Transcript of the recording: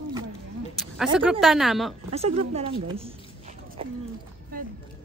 Ah, sa group ta na mo. Ah, sa group na lang, guys.